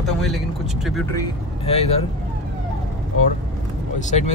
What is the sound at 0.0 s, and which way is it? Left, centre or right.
Speech, centre.